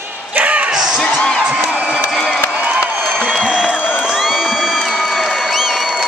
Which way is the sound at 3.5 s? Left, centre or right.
Centre.